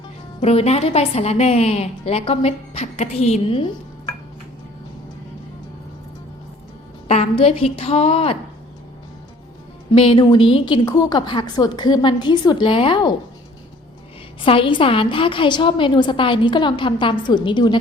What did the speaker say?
โรยหน้าด้วยใบสะระแหน่ และก็เม็ดผักกระถิน ตามด้วยพริกทอด เมนูนี้กินคู่กับผักสดคือมันที่สุดแล้ว สายอีสานถ้าใครชอบเมนูสไตล์นี้ก็ลองทำตามสูตรนี้ดูนะ